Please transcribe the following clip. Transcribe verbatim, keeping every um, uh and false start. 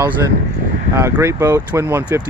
Uh, great boat, twin one fifty.